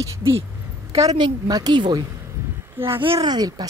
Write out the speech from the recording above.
Di Carmen McEvoy, La Guerra del Pacífico.